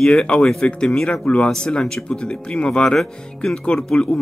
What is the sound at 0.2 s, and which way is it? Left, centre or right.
Speech, centre.